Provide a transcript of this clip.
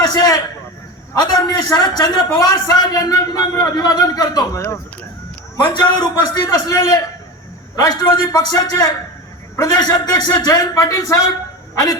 असे आदरणीय शरदचंद्र पवार साहेब यांना विनम्र अभिवादन करतो. मंचावर उपस्थित असलेले राष्ट्रवादी पक्षाचे प्रदेश अध्यक्ष जयंत पाटील साहेब आणि